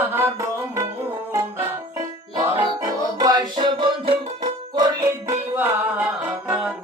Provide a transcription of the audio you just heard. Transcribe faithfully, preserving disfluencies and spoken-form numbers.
নমুনা। অল্প বয়সে বন্ধু করলি দিওয়ানা।